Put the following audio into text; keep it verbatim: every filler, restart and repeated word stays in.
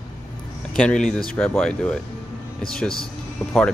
I can't really describe why I do it. It's just a part of